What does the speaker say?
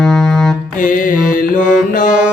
এলো না।